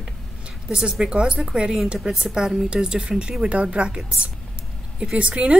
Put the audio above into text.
This is because the query interprets the parameters differently without brackets. If your screener